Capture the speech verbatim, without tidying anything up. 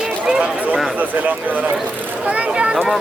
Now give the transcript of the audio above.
Selamlıyorlar. Tamam.